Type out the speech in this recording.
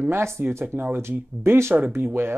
Master your technology. Be sure to be well.